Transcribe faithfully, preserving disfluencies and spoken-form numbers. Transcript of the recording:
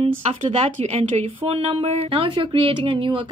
After that, you enter your phone number. Now if you're creating a new account,